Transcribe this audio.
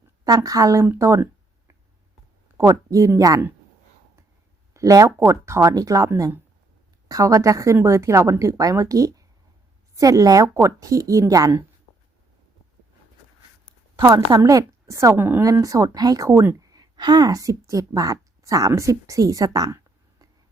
ตั้งค่าเริ่มต้น กดยืนยัน แล้วกดถอนอีกรอบหนึ่ง เขาก็จะขึ้นเบอร์ที่เราบันทึกไว้เมื่อกี้ เสร็จแล้วกดที่ยืนยัน ถอนสำเร็จส่งเงินสดให้คุณ 57 บาท 34 สตางค์